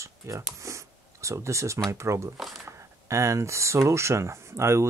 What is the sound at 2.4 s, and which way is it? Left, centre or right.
Speech, centre.